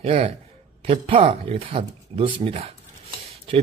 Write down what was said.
예, 대파 이렇게 다 넣습니다.